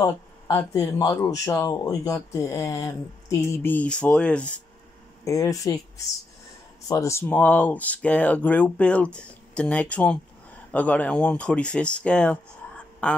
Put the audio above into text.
At the model show, I got the DB5 Airfix for the small scale group build. The next one, I got it in 1/35 scale.